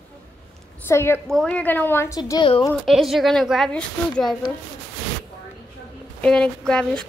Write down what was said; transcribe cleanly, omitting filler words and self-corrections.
So what you're going to want to do is you're going to grab your screwdriver. You're going to grab your